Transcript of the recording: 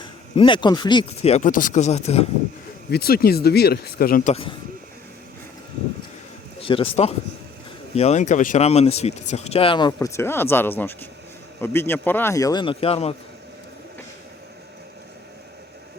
Не конфлікт, як би то сказати, відсутність довіри, скажімо так. Через то ялинка вечорами не світиться. Хоча ярмарок працює. А зараз знову ж таки. Обідня пора, ялинок, ярмарок.